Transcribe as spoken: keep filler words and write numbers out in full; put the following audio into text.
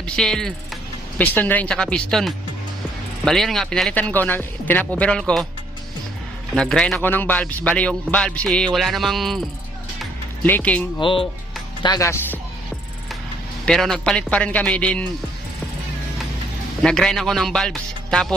Seal, piston ring tsaka piston. Bali yun nga, pinalitan ko, tinap overall ko. Nag-grind ako ng valves. Bali yung valves eh, wala namang leaking o tagas. Pero nagpalit pa rin kami din. Nag-grind ako ng valves. Tapos